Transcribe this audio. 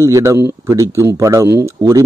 இடம் பிடிக்கும் படம்.